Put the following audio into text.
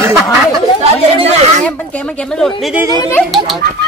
Bánh kẹo, bánh kẹo, bánh luôn. Đi đi đi.